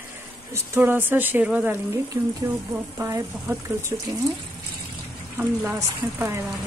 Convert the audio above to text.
थोड़ा सा शेरवा डालेंगे क्योंकि वो पाए बहुत गल चुके हैं। हम लास्ट में पाए डालेंगे।